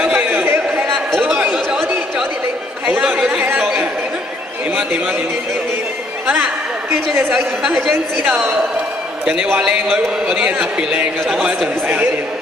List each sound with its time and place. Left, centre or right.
0.0 s chatter: centre
0.9 s chatter: centre
3.3 s chatter: right
7.3 s a woman's voice: centre
9.2 s a man's voice: centre